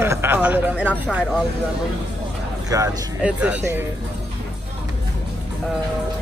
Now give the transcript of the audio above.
All of them, and I've tried all of them. Got you. It's a shame.